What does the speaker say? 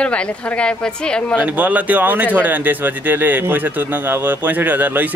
मेरो भाइले थर्काएपछि अनि बल्ल त्यो आउनै छोड्यो। अनि त्यसपछि त्यसले पैसा तुर्न अब 65,000 लैसक्यो।